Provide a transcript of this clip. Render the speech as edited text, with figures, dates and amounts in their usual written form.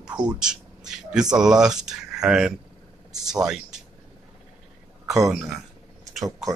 Put this left hand side corner, top corner.